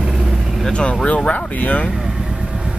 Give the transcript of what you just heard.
That joint real rowdy, young.